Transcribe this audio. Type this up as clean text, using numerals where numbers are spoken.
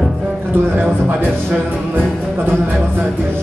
Который нравился повешенный, который нравился.